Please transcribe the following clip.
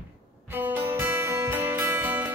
(no speech)